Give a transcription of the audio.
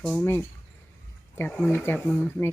ของแม่ จับมือ จับมือแม่